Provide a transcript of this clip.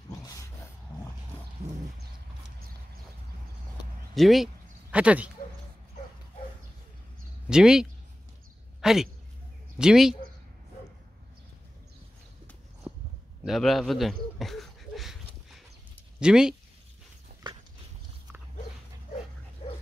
Jimmy, hai tati. Jimmy, haide. Jimmy. Da, bravo, dă. Jimmy.